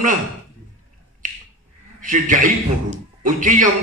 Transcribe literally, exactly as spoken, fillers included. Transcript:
না, সে যাই পড়ুক, ওইটাই আমরা।